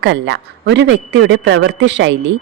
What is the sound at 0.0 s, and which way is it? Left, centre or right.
A woman's voice, right.